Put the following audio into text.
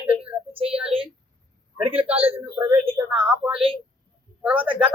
రద్దు చేయాలి, మెడికల్ కాలేజీని ప్రైవేటీకరణ ఆపాలి. తర్వాత గత